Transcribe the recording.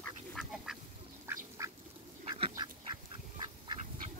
(no speech)